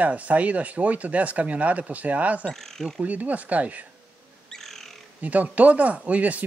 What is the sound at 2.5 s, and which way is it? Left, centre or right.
Speech, centre.